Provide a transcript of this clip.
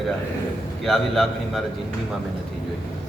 કે આવી લાગણી મારા જિંદગીમાં મેં નથી જોઈ.